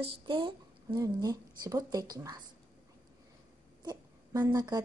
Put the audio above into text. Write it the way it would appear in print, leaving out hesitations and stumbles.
そしてこのようにね、絞っていきます。で、真ん中。